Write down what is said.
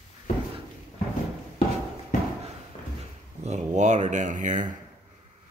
A little water down here.